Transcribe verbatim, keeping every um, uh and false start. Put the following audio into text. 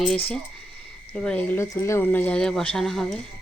গেছে। এবার এগুলো তুলে অন্য জায়গায় বসানো হবে।